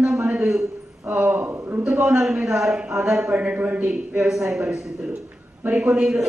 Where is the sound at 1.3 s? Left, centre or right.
Right.